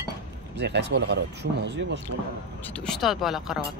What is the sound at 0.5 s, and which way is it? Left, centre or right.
Speech, right.